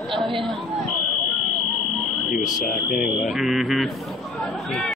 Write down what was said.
Oh, yeah. He was sacked anyway. Mm-hmm.